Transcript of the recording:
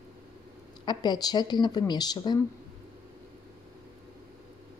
Опять тщательно вымешиваем.